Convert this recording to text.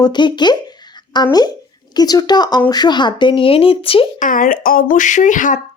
থেকে আমি কিছুটা অংশ হাতে নিয়ে নিচ্ছি, আর অবশ্যই হাত।